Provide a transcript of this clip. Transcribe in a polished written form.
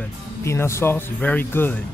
Peanut sauce, very good.